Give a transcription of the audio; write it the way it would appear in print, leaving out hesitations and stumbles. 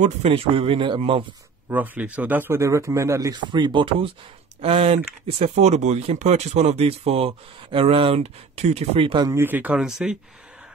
Would finish within a month roughly. So that's why they recommend at least 3 bottles, and it's affordable. You can purchase one of these for around £2 to £3 UK currency.